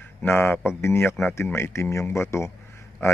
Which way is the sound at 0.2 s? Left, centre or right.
Left.